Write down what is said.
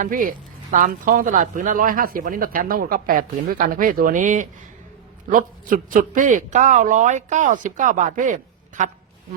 พี่ตามท้องตลาดผืนละ150วันนี้เราแถมทั้งหมดก็8ผืนด้วยกันนะพี่ตัวนี้ ลดสุดๆพี่999 บาทพี่ขัด